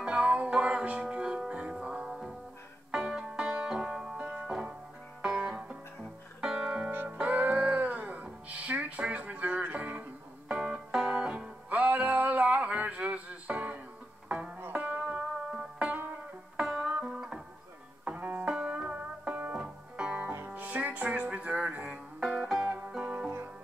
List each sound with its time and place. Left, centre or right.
0.0 s music: centre
3.6 s banjo: centre
4.2 s music: right
4.5 s music: centre
6.9 s music: right; by 22.3 s centre
22.3 s music: centre
22.9 s music: right